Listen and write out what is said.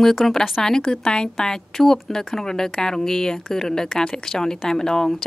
ងឺគ្រុនផ្ដាសាយនេះគឺតែងតែជួបនៅក្នុងរដូវកាលរងា គឺរដូវកាលធ្លាក់ខ្យល់នេះតែម្ដង។